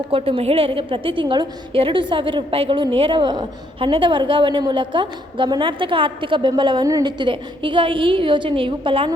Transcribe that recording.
ಕೋಟಿ ಮಹಿಳೆಯರಿಗೆ ಪ್ರತಿ ತಿಂಗಳು 2,000 ರೂಪಾಯಿಗಳು ನೇರ ಹಣದ ವರ್ಗಾವಣೆ ಮೂಲಕ ಗಮನಾರ್ಹ ಆರ್ಥಿಕ ಬೆಂಬಲವನ್ನು ನೀಡುತ್ತಿದೆ. ಈಗ ಈ ಯೋಜನೆಯು.